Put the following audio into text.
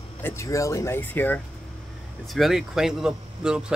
It's really nice here. It's really a quaint little place.